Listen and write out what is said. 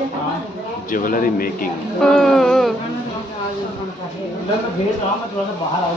Jewellery making.